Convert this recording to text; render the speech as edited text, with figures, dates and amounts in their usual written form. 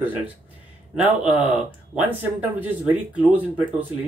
Results. Now, one symptom which is very close in Petroselinum